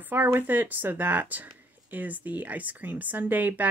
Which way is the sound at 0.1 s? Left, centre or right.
Right.